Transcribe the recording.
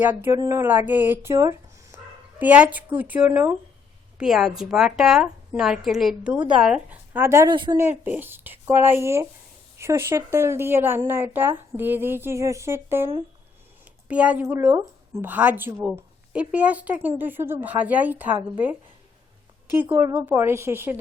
যার জন্য লাগে এঁচোড়, পেঁয়াজ কুচোনো, পেঁয়াজ বাটা, নারকেলের দুধ আর আদা রসুনের পেস্ট। কড়াইয়ে সর্ষের তেল দিয়ে রান্না, এটা দিয়ে দিয়েছি সর্ষের তেল। পেঁয়াজগুলো ভাজবো। এই পেঁয়াজটা কিন্তু শুধু ভাজাই থাকবে, কি করব পরে শেষে।